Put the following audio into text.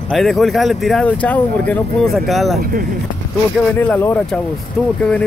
Ahí dejó el jale tirado el chavo porque no pudo sacarla. Tuvo que venir la lora, chavos. Tuvo que venir.